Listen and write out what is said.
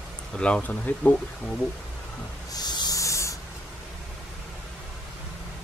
Lau cho nó hết bụi, không có bụi.